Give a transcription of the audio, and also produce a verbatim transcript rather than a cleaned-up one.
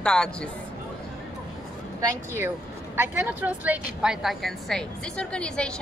Thank you. I cannot translate it, but I can say this organization.